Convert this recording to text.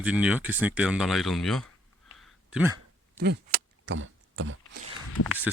Dinliyor. Kesinlikle yanından ayrılmıyor. Değil mi? Değil mi? Tamam. Tamam. İşte.